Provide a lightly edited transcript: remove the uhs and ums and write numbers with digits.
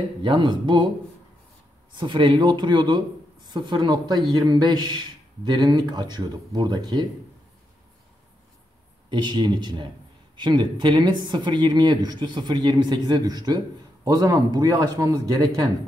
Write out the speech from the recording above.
Yalnız bu 0.50 oturuyordu. 0.25 derinlik açıyorduk buradaki eşiğin içine. Şimdi telimiz 0.20'ye düştü. 0.28'e düştü. O zaman buraya açmamız gereken